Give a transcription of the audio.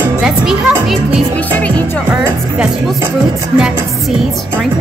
Let's be healthy. Please be sure to eat your herbs, vegetables, fruits, nuts, seeds, drink